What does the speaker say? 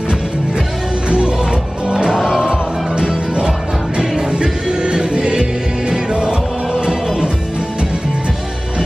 Ota minut kyytiin.